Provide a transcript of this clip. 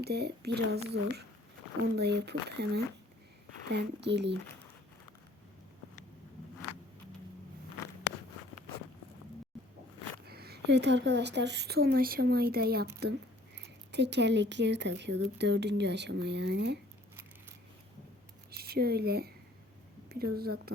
De biraz zor. Onu da yapıp hemen ben geleyim. Evet arkadaşlar, son aşamayı da yaptım. Tekerlekleri takıyorduk. Dördüncü aşama yani. Şöyle biraz uzaktan.